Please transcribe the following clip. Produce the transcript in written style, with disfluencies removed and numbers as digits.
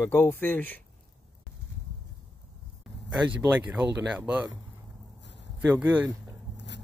A goldfish? How's your blanket holding out, Bug? Feel good?